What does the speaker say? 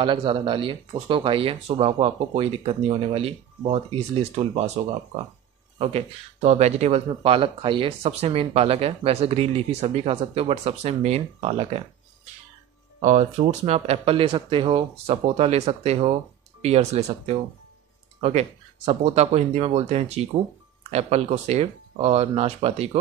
पालक ज़्यादा डालिए, उसको खाइए, सुबह को आपको कोई दिक्कत नहीं होने वाली, बहुत easily stool pass होगा आपका। ओके, तो आप वेजिटेबल्स में पालक खाइए, सबसे मेन पालक है। वैसे ग्रीन लीफी सभी खा सकते हो, बट सबसे मेन पालक है। और फ्रूट्स में आप एप्पल ले सकते हो, सपोता ले सकते हो, पियर्स ले सकते हो। ओके, सपोता को हिंदी में बोलते हैं चीकू, एप्पल को सेब और नाशपाती को।